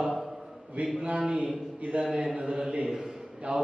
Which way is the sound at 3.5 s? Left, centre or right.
Right.